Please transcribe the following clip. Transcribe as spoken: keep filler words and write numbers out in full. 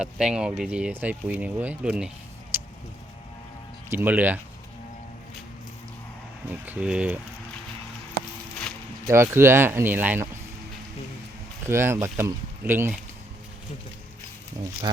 ตัดแต่งออกดีๆ ใส่ปุ๋ยนี่เว้ยรุ่นนี้ กินบ่เหลือ นี่คือ แต่ว่าเครืออันนี้หลายเนาะ เครือบักตำลึงนี่ พา